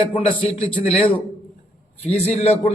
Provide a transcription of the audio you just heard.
లేకుండా సీట్లు ఇచ్చింది లేదు, ఫీజులు లేకుండా.